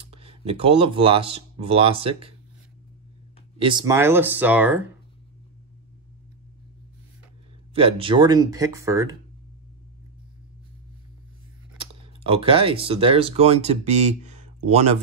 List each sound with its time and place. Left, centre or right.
0.1 s speech: centre
3.6 s speech: centre
7.7 s speech: centre
11.8 s speech: centre